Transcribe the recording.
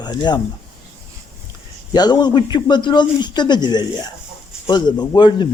Hani ama. Yalnız küçük motor olmuş istemedi ver ya. O zaman gördüm.